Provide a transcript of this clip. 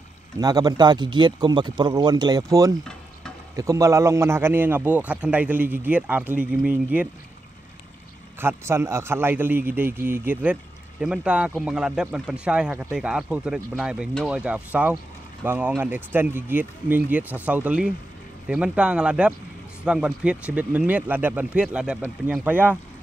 Na ka bynta ki gate kumba ki paralok rawon ki la ïa phone. Te kumba la long man ha kane nga buh 19 tylli ki gate, ar tylli ki main gate, 13 tylli ki dei ki gate rit. Te mynta kumba nga la dep ban pynshai ha katei ka 20 tarik bnai ba 7 2024, ba nga ong ngan extend ki gate, main gate sa saw tylli. Te mynta nga la dep sdang ban phied shibit mynmiet, la dep ban phied, la dep ban pynïeng paia.